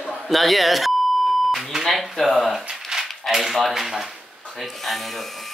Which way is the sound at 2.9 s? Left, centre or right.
Centre.